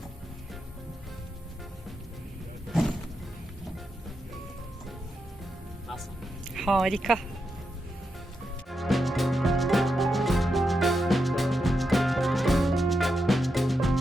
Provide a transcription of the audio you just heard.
Nasıl? Harika.